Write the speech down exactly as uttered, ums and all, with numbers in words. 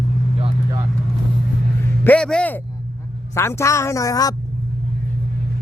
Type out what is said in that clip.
ยอดยอด เพ่เพ่ สามชาให้หน่อยครับ